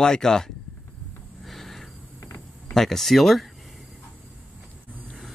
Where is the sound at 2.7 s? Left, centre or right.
Centre.